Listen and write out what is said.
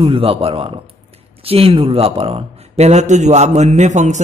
Rule વાપરવાનો, chain rule વાપરવાનો. પહેલાં તો જો આ બંને ફંક્શન.